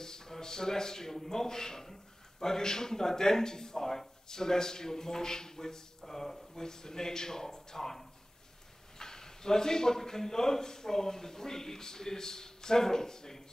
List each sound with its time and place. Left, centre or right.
0.0 s a man's voice: centre